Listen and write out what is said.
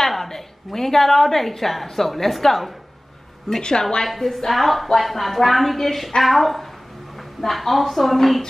Got all day. We ain't got all day, child. So let's go. Make sure I wipe this out. Wipe my brownie dish out. And I also need